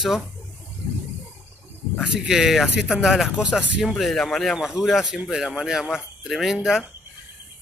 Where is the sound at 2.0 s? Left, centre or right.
Right.